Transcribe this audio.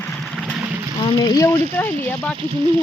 आम्ही एवढीच राहिली या, बाकीची.